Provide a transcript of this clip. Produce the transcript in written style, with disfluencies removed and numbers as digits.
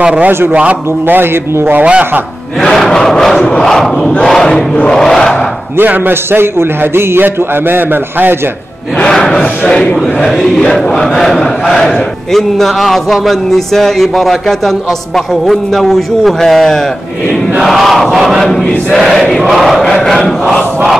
الرجل عبد الله بن رواحة. نعم الرجل عبد الله بن رواحة. نعم الشيء الهدية أمام الحاجة. نعم الشيء الهدية أمام الحاجة. إن أعظم النساء بركة أصبحهن وجوها. إن أعظم النساء بركة أصبحهن.